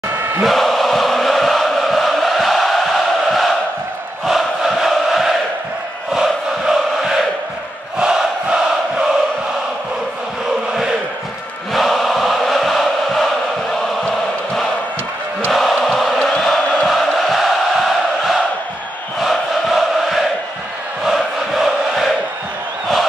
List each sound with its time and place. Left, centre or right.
0.1 s crowd: right
0.4 s chant: centre
4.3 s a sound: centre
8.0 s crowd: centre
11.7 s music: centre
14.0 s chant: centre